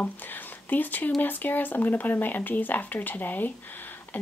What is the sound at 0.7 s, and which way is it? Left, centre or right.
Speech, left.